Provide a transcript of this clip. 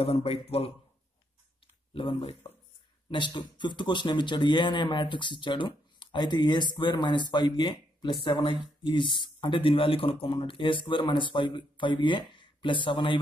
11 by 12, 11 by 12. Next fifth question ఏమి ఇచ్చాడు? ఏ అనే మ్యాట్రిక్స్ ఇచ్చాడు. అయితే a square minus 5a plus 7i is, అంటే దీని value కనుక్కోమన్నాడు. A square minus 5a plus 7i.